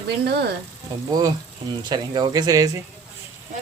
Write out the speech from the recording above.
పిండు. అబ్బో, సరే ఇంకా ఒకేసారి వేసి.